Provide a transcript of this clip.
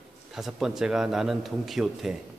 다섯 번째가 나는 돈키호테.